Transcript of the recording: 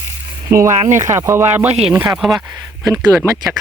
เมื่อวานเนี่ยค่ะ เพราะว่าบ่เห็นค่ะ เพราะว่าเพิ่นเกิดมาจาก